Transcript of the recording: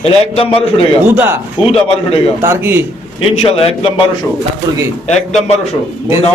এটা একদম 1200 টাকা। হুদা। হুদা 1200 টাকা। তার কি? ইনশাল্লাহ একদম 1200। তারপর কি? একদম 1200।